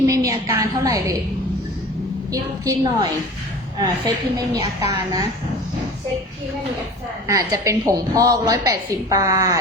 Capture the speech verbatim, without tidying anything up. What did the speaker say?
ไม่มีอาการเท่าไหร่เลย คิดคิดหน่อย อ่าเซตที่ไม่มีอาการนะ เซ็ตที่ไม่มีอาการ อาจจะเป็นผงพอกร้อยแปดสิบบาท